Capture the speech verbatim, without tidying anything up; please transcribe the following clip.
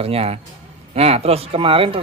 Nah, terus kemarin.